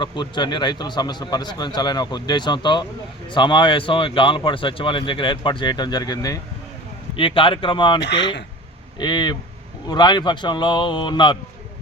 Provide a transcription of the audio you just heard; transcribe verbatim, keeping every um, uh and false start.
కూర్చొని రైతుల సమస్యలు పరిష్కరించాలనే ఒక ఉద్దేశంతో సమావేశం గానుగపాడు సచివాలయం దగ్గర ఏర్పాటు చేయడం జరిగింది. ఈ కార్యక్రమానికి ఈ రాని పక్షంలో ఉన్నారు.